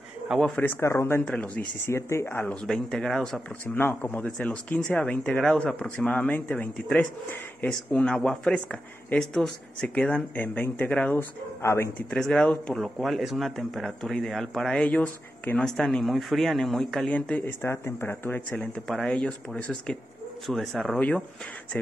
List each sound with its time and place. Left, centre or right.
0.6 s speech: left
1.2 s speech: centre
1.9 s speech: left
2.5 s speech: centre
3.6 s speech: left; by 6.0 s centre
6.0 s speech: left
11.1 s speech: left
12.1 s speech: centre
12.7 s speech: centre
14.9 s speech: centre
15.6 s speech: centre
17.5 s speech: left
18.6 s speech: centre